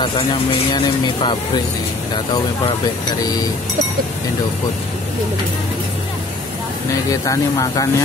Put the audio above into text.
Rasanya mie-nya nih mie pabrik nih, nggak tahu mie pabrik dari Indofood. Ini kita nih makannya.